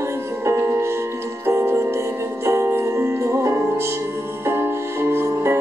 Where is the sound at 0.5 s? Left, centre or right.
Right.